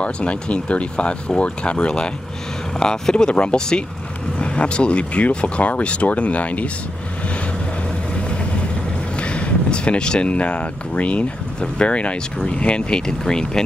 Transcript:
It's a 1935 Ford Cabriolet, fitted with a rumble seat. Absolutely beautiful car, restored in the 90s. It's finished in green. It's a very nice green, hand-painted green.